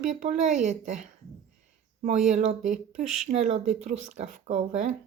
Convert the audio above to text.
Poleję te moje lody, pyszne lody truskawkowe.